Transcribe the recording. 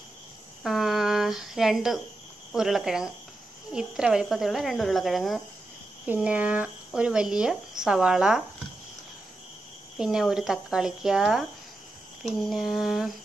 2 ഉരുളക്കിഴങ്ങ്, ഇത്ര വലിപ്പത്തിലുള്ള 2 ഉരുളക്കിഴങ്ങ്, പിന്നെ ഒരു വലിയ സവാള, പിന്നെ ഒരു തക്കാളിക്ക, പിന്നെ.